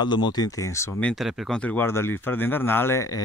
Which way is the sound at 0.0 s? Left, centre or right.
Centre.